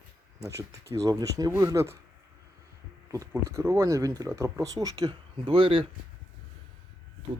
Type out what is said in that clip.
Значить, такий зовнішній вигляд. Тут пульт керування, вентилятор просушки, двері. Тут.